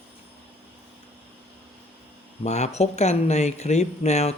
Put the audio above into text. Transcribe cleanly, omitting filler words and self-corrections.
มาพบกันในคลิปแนว